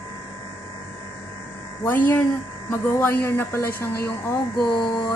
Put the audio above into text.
1 year, mag 1 year na pala siya ngayong August.